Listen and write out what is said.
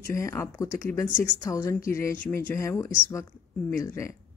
जो है आपको तकरीबन 6000 की रेंज में जो है वो इस वक्त मिल रहे हैं।